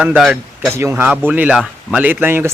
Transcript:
Standard kasi yung habol nila, maliit lang yung.